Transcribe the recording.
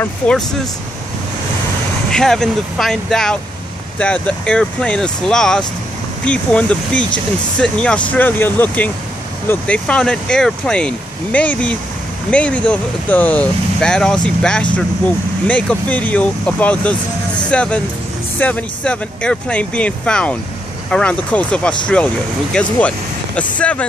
Armed Forces having to find out that the airplane is lost. People on the beach in Sydney, Australia looking, look, they found an airplane. Maybe the fat Aussie bastard will make a video about the 777 airplane being found around the coast of Australia. Well, guess what? A